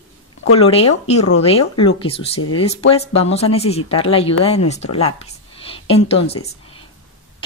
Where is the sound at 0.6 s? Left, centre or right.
Centre.